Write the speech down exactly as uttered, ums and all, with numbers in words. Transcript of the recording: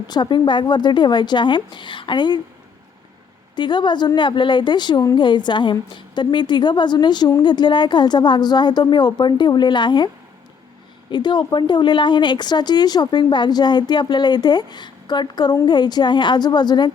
Shopping बॅगवरती ठेवायची आहे आणि तिघं बाजूंनी आपल्याला इथे शिवून घ्यायचं आहे. तर मी तिघं बाजूने शिवून घेतलेला आहे. खालचा भाग जो आहे तो मी ओपन ठेवलेला आहे, इथे ओपन ठेवलेला आहे आणि एक्स्ट्राची शॉपिंग बॅग जी आहे ती आपल्याला इथे कट करून घ्यायची आहे. आजूबाजूने.